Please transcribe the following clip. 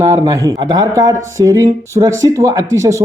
नाही. आधार card sharing सुरक्षित व अतिशय.